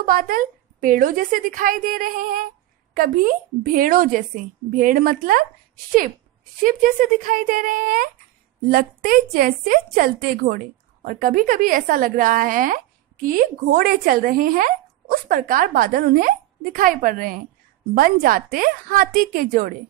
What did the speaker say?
बादल पेड़ों जैसे दिखाई दे रहे हैं, कभी भेड़ों जैसे, भेड़ मतलब शिप, शिप जैसे दिखाई दे रहे हैं, लगते जैसे चलते घोड़े। और कभी कभी ऐसा लग रहा है कि घोड़े चल रहे हैं, उस प्रकार बादल उन्हें दिखाई पड़ रहे हैं। बन जाते हाथी के जोड़े।